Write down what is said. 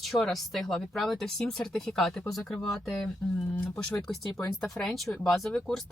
Вчора встигла відправити всім сертифікати, позакривати по швидкості і по інстафренчу, базовий курс.